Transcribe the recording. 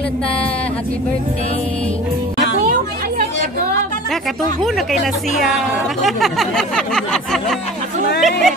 Happy birthday. Nakatugo na kay na siya.